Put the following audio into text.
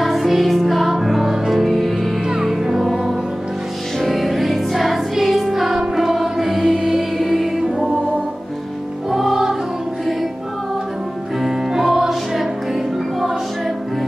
Звістка про диво, шириться звістка про диво, подумки, подумки, пошепки, пошепки.